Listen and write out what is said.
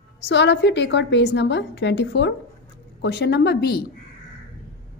So all of you take out page number 24, question number B.